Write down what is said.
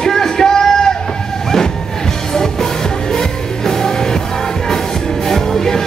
Let's go!